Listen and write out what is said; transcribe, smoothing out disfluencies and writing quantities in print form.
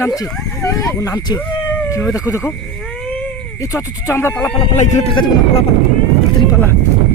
নামছে, ও নামছে কিভাবে দেখো দেখো। এই চ চ চ, আমরা পালা পালা পালা, এখানে থাকা যাবে না, পালা পালা, তাড়াতাড়ি পালা।